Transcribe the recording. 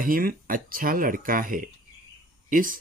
Rahim अच्छा लड़का है। Is